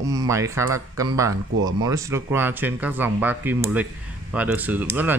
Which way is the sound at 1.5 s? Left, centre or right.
Right.